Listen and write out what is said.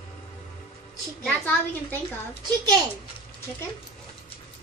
Chicken. That's all we can think of. Chicken. Chicken?